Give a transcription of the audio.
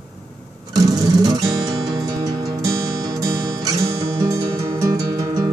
(no speech)